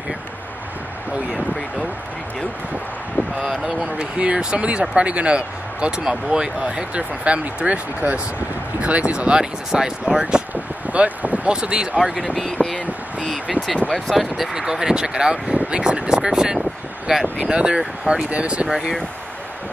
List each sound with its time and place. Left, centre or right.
3.4 s speech: centre
10.5 s a sound: right
11.5 s speech: centre
12.0 s speech: centre
12.6 s speech: left
14.1 s speech: centre; by 18.7 s right
18.7 s speech: centre